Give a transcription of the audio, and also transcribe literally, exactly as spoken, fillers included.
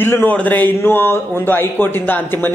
ಇಲ್ಲಿ ನೋಡಿದ್ರೆ ಇನ್ನೂ ಒಂದು ಹೈಕೋರ್ಟ್ ಇಂದ ಅಂತಿಮ.